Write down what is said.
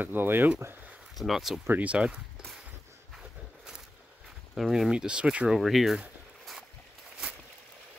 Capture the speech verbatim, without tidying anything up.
The layout, it's a not so pretty side. Then we're gonna meet the switcher over here.